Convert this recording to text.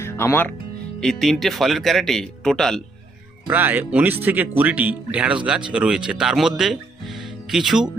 আমার এই তিনটে ফলের ক্যারেটে টোটাল প্রায় 19 থেকে 20টি ঢ্যাঁড়স গাছ রয়েছে। তার মধ্যে কিছু